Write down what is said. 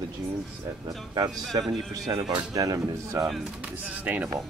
The jeans, about 70% of our denim is sustainable.